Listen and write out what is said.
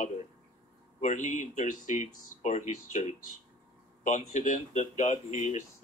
Where he intercedes for his church. Confident that God hears.